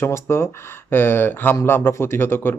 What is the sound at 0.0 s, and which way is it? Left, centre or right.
Speech, left.